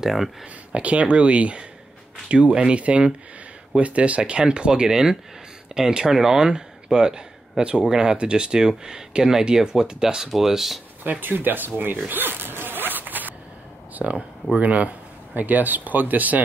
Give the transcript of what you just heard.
Down. I can't really do anything with this. I can plug it in and turn it on, but that's what we're gonna have to just do. Get an idea of what the decibel is. I have two decibel meters. So we're gonna, I guess, plug this in.